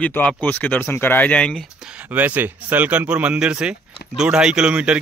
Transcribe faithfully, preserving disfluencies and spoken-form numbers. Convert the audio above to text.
तो आपको उसके दर्शन कराए जाएंगे। वैसे सलकनपुर मंदिर से दो ढाई किलोमीटर।